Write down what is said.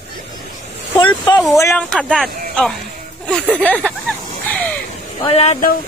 Pulpo, walang kagat. Oh. Wala daw.